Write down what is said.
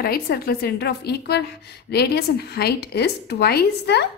Right circular cylinder of equal radius and height is twice the